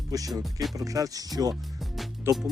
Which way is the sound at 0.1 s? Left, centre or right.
Right.